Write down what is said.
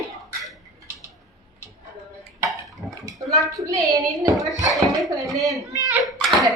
ทุลักทุเลนิดนึงนะคะยังไม่เคยเล่น เดี๋ยว